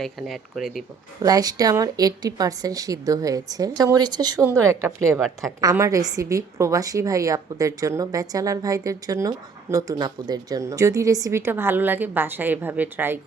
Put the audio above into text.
এখানে অ্যাড করে দিব। রাইসটা আমার 80% সিদ্ধ হয়েছে। কাঁচামরিচের সুন্দর একটা ফ্লেভার থাকে। আমার রেসিপি প্রবাসী ভাই আপুদের জন্য, ব্যাচেলার ভাইদের জন্য, নতুন আপুদের জন্য। যদি রেসিপিটা ভালো লাগে বাসায় এভাবে ট্রাই।